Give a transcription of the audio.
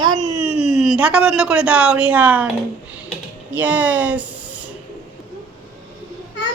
ঢাকা বন্ধ করে দাও রিহান। ইয়েস।